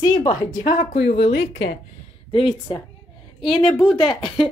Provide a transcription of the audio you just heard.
Спасибо, дякую велике. Дивіться. І не буде.